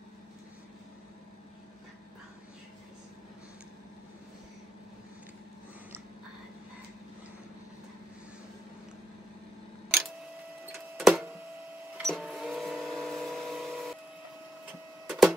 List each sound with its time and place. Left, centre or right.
10.6 s printer: centre
15.0 s printer: centre